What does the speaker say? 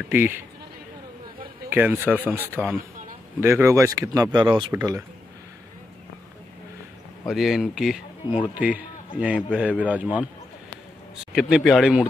Tea cancer संस्थान। देख रहे हो गाइस कितना प्यारा हॉस्पिटल है। और ये इनकी मूर्ति यहीं पे है विराजमान। कितनी प्यारी मूर्ति।